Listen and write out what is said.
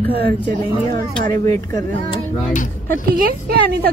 घर चलेंगे और सारे वेट कर रहे होंगे। थकी गए क्या नहीं थके?